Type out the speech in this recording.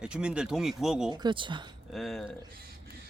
주민들 동의 구하고 그렇죠.